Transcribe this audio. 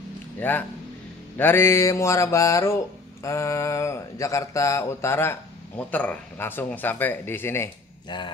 Ya, dari Muara Baru, Jakarta Utara muter langsung sampai di sini. Nah.